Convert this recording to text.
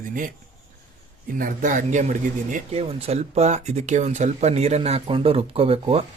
ಇನ್ನು ಅರ್ಧ ಹಂಗೆ ಮಡಗಿದ್ದೀನಿ. ಇದಕ್ಕೆ ಒಂದು ಸ್ವಲ್ಪ ನೀರನ್ನು ಹಾಕ್ಕೊಂಡು ರುಬ್ಕೋಬೇಕು.